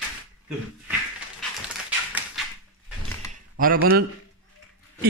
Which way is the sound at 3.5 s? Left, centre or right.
Right.